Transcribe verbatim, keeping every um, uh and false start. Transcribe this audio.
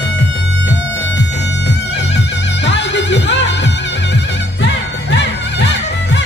Haydi Cihan!